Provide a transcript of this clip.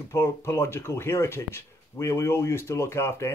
Anthropological heritage, where we all used to look after